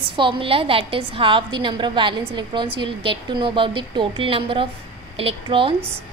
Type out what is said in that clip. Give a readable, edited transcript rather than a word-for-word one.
Formula, that is half the number of valence electrons, you will get to know about the total number of electrons.